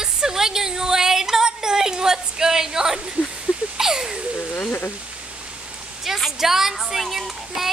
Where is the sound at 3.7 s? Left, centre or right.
Centre.